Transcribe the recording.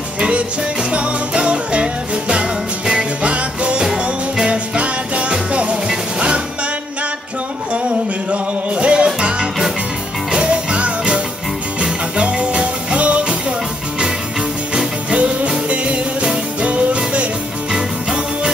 Paycheck's gone, don't have a dime. If I go home, that's my downfall. I might not come home at all. Hey mama, I don't wanna cause a fuss. Go ahead and go to bed.